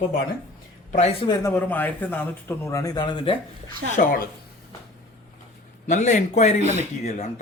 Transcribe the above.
ആണ്. പ്രൈസ് വരുന്ന വെറും 1490 ആണ്. ഇതാണ് ഇതിന്റെ ഷോള്. നല്ല എൻക്വയറിയുള്ള മെറ്റീരിയൽ ആണ്.